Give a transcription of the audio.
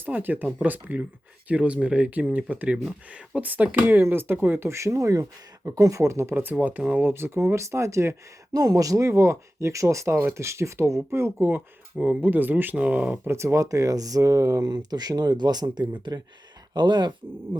Верстаті, там розпилю ті розміри, які мені потрібно. От з такою товщиною комфортно працювати на лобзиковому верстаті. Ну, можливо, якщо ставити штифтову пилку, буде зручно працювати з товщиною 2 см. Але